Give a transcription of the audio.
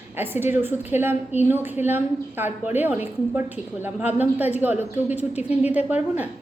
অ্যাসিডের ওষুধ খেলাম, ইনো খেলাম, তারপরে অনেকক্ষণ পর ঠিক হলাম। ভাবলাম তো আজকে অলোককেও কিছু টিফিন দিতে পারবো না।